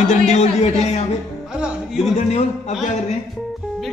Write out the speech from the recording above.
Devinder Noel जी बैठे हैं यहाँ पे। देविंदर न्योल, आप क्या कर रहे हैं?